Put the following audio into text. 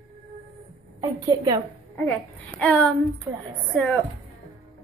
I can't go. Okay. So.